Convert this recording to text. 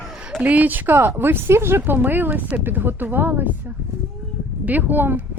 Лічка, ви всі вже помилися, підготувалися? Бігом.